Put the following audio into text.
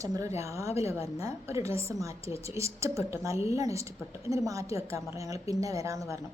Customer രാവിലെ വന്ന് ഒരു ഡ്രസ്സ് മാറ്റി വെച്ചു. ഇഷ്ടപ്പെട്ടു, നല്ലോണം ഇഷ്ടപ്പെട്ടു. എന്നിട്ട് മാറ്റി വെക്കാൻ പറഞ്ഞു. ഞങ്ങൾ പിന്നെ വരാമെന്ന് പറഞ്ഞു.